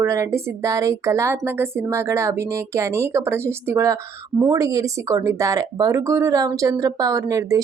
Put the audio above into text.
ನಟಿಸಿದ್ದಾರೆ. ಕಲಾತ್ಮಕ ಸಿನಿಮಾಗಳ ಅಭಿನಯಕ್ಕೆ ಅನೇಕ ಪ್ರಶಸ್ತಿಗಳ ಮುಡಿಗೇರಿಸಿಕೊಂಡಿದ್ದಾರೆ. ಬರಗೂರು ರಾಮಚಂದ್ರಪ್ಪ ಅವರ.